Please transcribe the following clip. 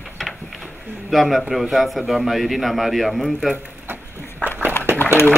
Doamna preoteasă, doamna Irina Maria Mâncă, împreună.